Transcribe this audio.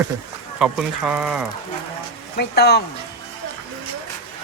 ขอบคุณค่ะ ไม่ต้อง